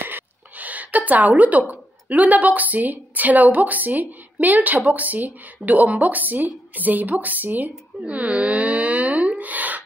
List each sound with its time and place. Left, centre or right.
0.0 s a woman's voice: right
8.0 s wail: right